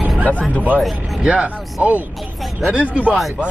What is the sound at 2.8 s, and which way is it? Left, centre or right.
Speech, right.